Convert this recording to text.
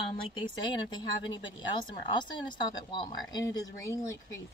like they say, and if they have anybody else. And we're also going to stop at Walmart, and it is raining like crazy.